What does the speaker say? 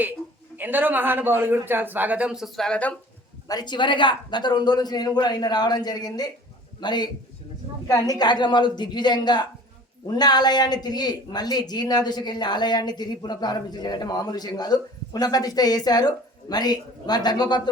ఎందరో మహానుభావులు YouTube channel స్వాగతం, సుస్వాగతం. మరి చివరిగా గత 2 రోజుల నుంచి నేను కూడా నిన్న రావడం జరిగింది. మరి ఇంకా అన్ని కార్యక్రమాలు దిగ్విజయంగా ఉన్న ఆలయాన్ని తిరిగి మళ్ళీ జీర్ణాదశకు వెళ్ళిన ఆలయాన్ని తిరిగి పునఃప్రారంభించడం అంటే మామూలు విషయం కాదు. పునఃప్రతిష్ఠ చేశారు. మరి వారి ధర్మపత్రులు.